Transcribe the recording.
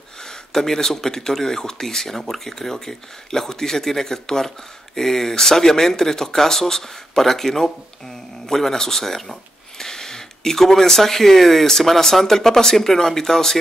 También es un petitorio de justicia, ¿no? Porque creo que la justicia tiene que actuar sabiamente en estos casos para que no vuelvan a suceder, ¿no? Y como mensaje de Semana Santa, el Papa siempre nos ha invitado.